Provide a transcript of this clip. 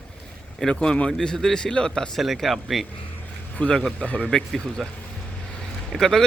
এরকম মহিউদ্দিন চৌধুরী ছিল, তার ছেলেকে আপনি পূজা করতে হবে, ব্যক্তি পূজা। এ কথাগুলো।